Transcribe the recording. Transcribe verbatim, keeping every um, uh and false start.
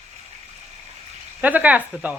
त्याचं काय असतं तवा?